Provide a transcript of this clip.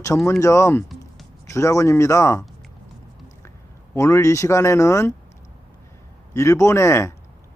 전문점 주자권입니다. 오늘 이 시간에는 일본의